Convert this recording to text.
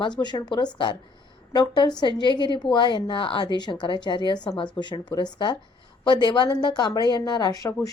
समाजभूषण पुरस्कार, डॉक्टर संजय गिरीबुवा यांना आदी शंकराचार्य समाजभूषण पुरस्कार व देवानंद कांबळे यांना राष्ट्रभूषण.